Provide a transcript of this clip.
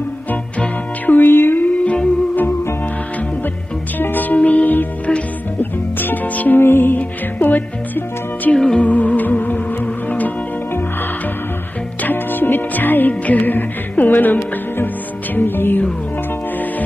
To you. But teach me first, teach me what to do. Touch me, tiger, when I'm close to you.